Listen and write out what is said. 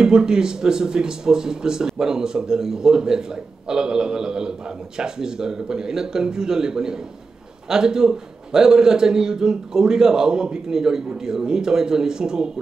जडीबुटी specific specially बनाउन सक्दैनौँ। यो होल बेल्टलाई अलग अलग अलग अलग भागमा छ्यासमिस गरेर पनि होइन, कन्फ्युजनले पनि होइन। आज त्यो भयभरका चाहिँ नि यो जुन कौडीका भाउमा बिक्ने जडीबुटीहरू यहीँ तपाईँ चाहिँ सुठोको।